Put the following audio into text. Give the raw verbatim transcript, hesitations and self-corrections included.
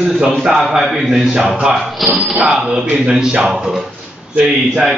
是从大块变成小块，大盒变成小盒，所以在。